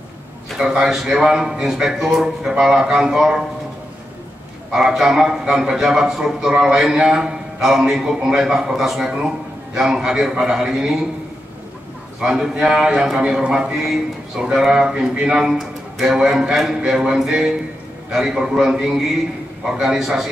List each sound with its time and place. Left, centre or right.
0.7 s a man's voice: centre
4.7 s a man's voice: centre
12.2 s a man's voice: centre